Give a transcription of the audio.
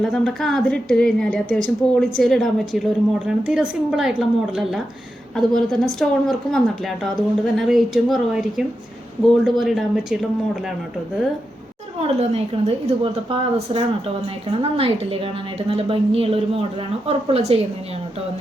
നമ്മുടെ കാതിലിട്ട് കഴിഞ്ഞാൽ അത്യാവശ്യം പോളിച്ചയിലിടാൻ പറ്റിയുള്ള ഒരു മോഡലാണ്. തീരെ സിമ്പിളായിട്ടുള്ള മോഡലല്ല. അതുപോലെ തന്നെ സ്റ്റോൺ വർക്കും വന്നിട്ടില്ല കേട്ടോ. അതുകൊണ്ട് തന്നെ റേറ്റും കുറവായിരിക്കും. ഗോൾഡ് പോലെ ഇടാൻ പറ്റിയിട്ടുള്ള മോഡലാണ് കേട്ടോ ഇത്. ഒരു മോഡൽ വന്നേക്കണത് ഇതുപോലത്തെ പാദസരമാണ് കേട്ടോ വന്നേക്കണത്. നന്നായിട്ടില്ലേ കാണാനായിട്ട്? നല്ല ഭംഗിയുള്ള ഒരു മോഡലാണ്. ഉറപ്പുള്ള ചെയ്യുന്നതിനാണ് കേട്ടോ.